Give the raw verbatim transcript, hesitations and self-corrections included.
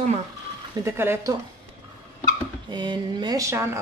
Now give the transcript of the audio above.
Midda kaleeto, meeshaan.